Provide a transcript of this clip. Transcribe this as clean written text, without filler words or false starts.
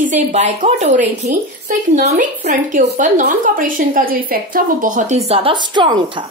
चीजें बायकॉट हो रही थी, तो इकोनॉमिक फ्रंट के ऊपर नॉन कॉपरेशन का जो इफेक्ट था वो बहुत ही ज्यादा स्ट्रांग था।